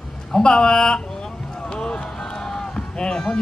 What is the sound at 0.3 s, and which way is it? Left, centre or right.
Speech, left.